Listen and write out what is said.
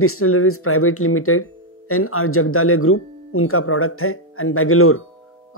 Distilleries private limited, NR Jagdale group उनका product है and Bangalore.